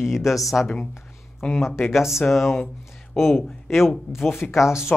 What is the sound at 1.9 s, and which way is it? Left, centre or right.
Speech, centre.